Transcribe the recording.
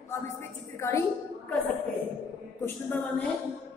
आप इस पर चित्रकारी कर सकते हैं। क्वेश्चन नंबर 1 है।